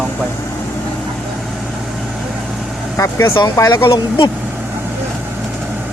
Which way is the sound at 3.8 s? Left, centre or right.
Left.